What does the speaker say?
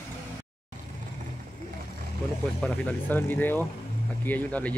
Bueno, pues para finalizar el video, aquí hay una leyenda.